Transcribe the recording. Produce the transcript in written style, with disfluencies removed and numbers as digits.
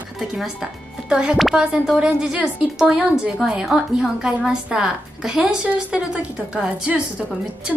買っときました。あとは 100% オレンジジュース1本45円を2本買いました。なんか編集してる時とかジュースとかめっちゃ